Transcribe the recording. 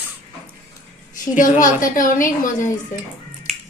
শীতল ভর্তাটা অনেক মজা হয়েছে।